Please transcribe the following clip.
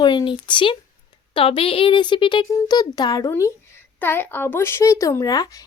করে নিচ্ছি। তবে এই রেসিপিটা কিন্তু দারুণই, তাই অবশ্যই তোমরা।